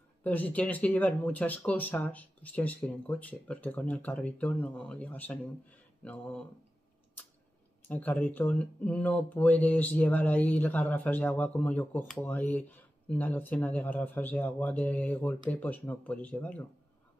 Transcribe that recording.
Pero si tienes que llevar muchas cosas, pues tienes que ir en coche, porque con el carrito no llegas a ningún... No, el carrito no puedes llevar ahí garrafas de agua como yo cojo ahí una docena de garrafas de agua de golpe, pues no puedes llevarlo.